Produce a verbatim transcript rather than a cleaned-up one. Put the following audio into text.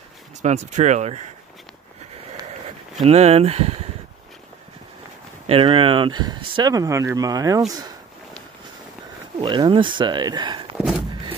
Expensive trailer. And then at around seven hundred miles, light on this side.